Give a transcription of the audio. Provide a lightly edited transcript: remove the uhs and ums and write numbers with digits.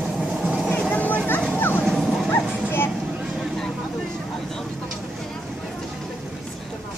Tam można wziąć. Patrzcie.